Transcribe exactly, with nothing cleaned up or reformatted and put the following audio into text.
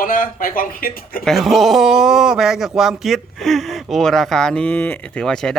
นะไปความคิด โอ้โหแพงกับความคิด โอ้ราคานี้ถือว่าใช้ได้